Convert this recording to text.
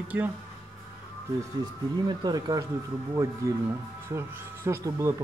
То есть есть периметр и каждую трубу отдельно. Все, что было.